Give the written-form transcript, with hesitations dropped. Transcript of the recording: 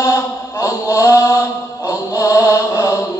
الله الله.